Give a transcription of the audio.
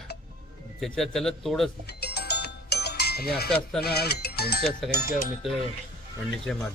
त्याला तोडच नाही. आणि असं असताना आज यांच्या सगळ्यांच्या मित्र मंडळीच्या माध्यमातून.